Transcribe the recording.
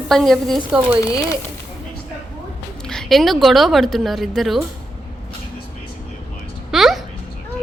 అని చెప్పి తీసుకోపోయి ఎందుకు గొడవ పడుతున్నారు ఇద్దరు?